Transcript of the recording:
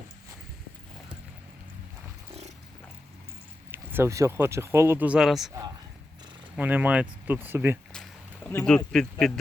Це все хоче холоду зараз. Вони мають тут собі йдуть під.